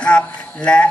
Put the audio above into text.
ครับและ